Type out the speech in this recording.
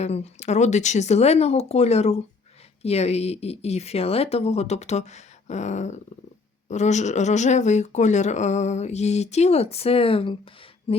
Родичі зеленого кольору, є і фіолетового, тобто рожевий колір її тіла — це не